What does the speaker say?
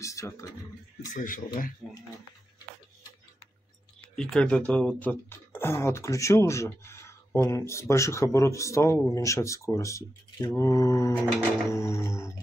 Свистят они. Слышал, да? Угу. И когда ты вот отключил уже, он с больших оборотов стал уменьшать скорость. И.